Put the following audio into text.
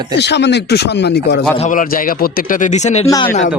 সামান্য একটু সম্মানই করা যাবে। কথা বলার জায়গা প্রত্যেকটাতে দিছেন, এর জন্য না না। এটাতে।